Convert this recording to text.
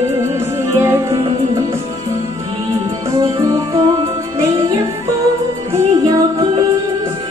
如故故風，另一方氣又見。